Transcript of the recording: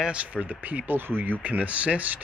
For the people who you can assist.